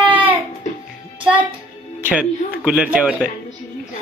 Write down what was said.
छत. छत कूलरच्या वर.